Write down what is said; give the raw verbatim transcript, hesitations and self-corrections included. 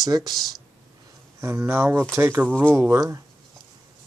Six. And now we'll take a ruler.